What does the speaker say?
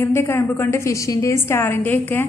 കഴമ്പ് കൊണ്ട് ഫിഷിന്റെയും സ്റ്റാറിന്റെയും ഒക്കെ.